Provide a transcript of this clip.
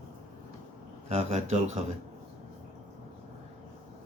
থাক, আর জল খাবে।